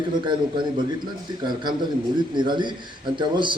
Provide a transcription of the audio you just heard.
इकडं काही लोकांनी बघितलं आणि ती कारखानदारी मोडीत निघाली आणि त्यामुळे.